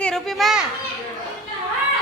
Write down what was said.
રૂપીમાં.